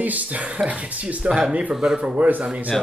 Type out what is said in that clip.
I guess you still have me for better for worse. I mean, so.